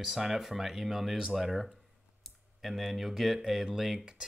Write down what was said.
Sign up for my email newsletter, and then you'll get a link.